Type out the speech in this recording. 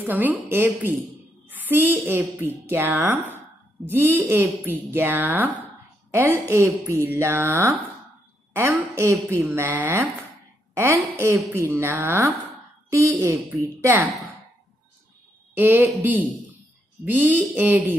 Coming AP, CAP cap, GAP gap, LAP lap, MAP map, NAP nap, TAP tap. AD, BAD.